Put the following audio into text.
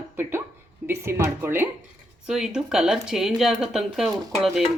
ಹಾಕ್ಬಿಟ್ಟು ಬಿಸಿ ಮಾಡ್ಕೊಳ್ಳಿ. ಸೊ ಇದು ಕಲರ್ ಚೇಂಜ್ ಆಗೋ ತನಕ ಹುರ್ಕೊಳ್ಳೋದೇನು.